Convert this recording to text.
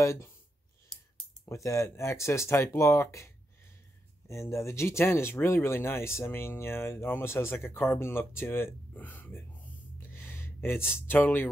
With that access type lock. And the G10 is really, really nice. I mean, you know, it almost has like a carbon look to it. It's totally